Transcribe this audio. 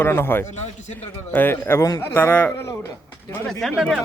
করানো হয় এবং তারা।